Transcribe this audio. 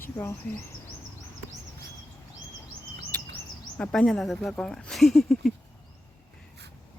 ရှိပါဦးဟဲ့။ ငါပန်းညံတာဆိုဘယ်လောက်ကောင်းလဲ။